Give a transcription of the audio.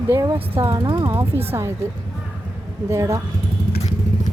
தேவஸ்தானம் ஆஃபீஸாக இது, இந்த இடம்.